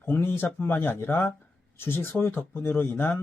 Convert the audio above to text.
복리이자뿐만이 아니라 주식 소유 덕분으로 인한